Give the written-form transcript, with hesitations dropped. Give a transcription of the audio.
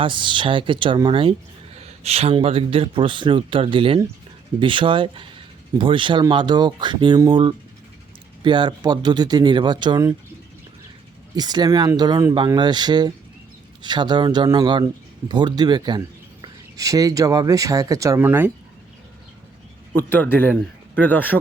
আজ শায়েখে চরমোনাই সাংবাদিকদের প্রশ্নের উত্তর দিলেন। বিষয় বরিশাল মাদক নির্মূল, পেয়ার পদ্ধতিতে নির্বাচন, ইসলামী আন্দোলন বাংলাদেশে সাধারণ জনগণ ভোট দিবে কেন? সেই জবাবে শায়েখে চরমোনাই উত্তর দিলেন। প্রিয় দর্শক।